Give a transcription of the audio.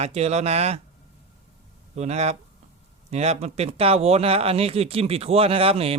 เจอแล้วนะ ดูนะครับ นี่ครับมันเป็น 9 โวลต์นะครับอันนี้คือจิ้มผิดขั้วนะครับนี่